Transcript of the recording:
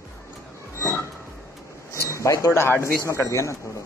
भाई थोड़ा हार्ड भी इसमें कर दिया ना थोड़ा।